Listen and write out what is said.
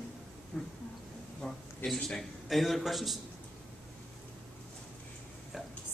Interesting. Any other questions? Yeah.